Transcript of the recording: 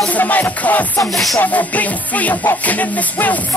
I might have caused some the trouble being free and walking in this will.